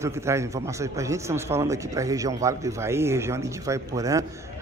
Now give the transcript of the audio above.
Que traz informações para a gente. Estamos falando aqui para a região Vale do Ivaí, região ali de Ivaiporã.